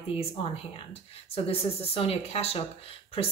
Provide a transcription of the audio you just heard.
These on hand. So this is the Sonia Kashuk.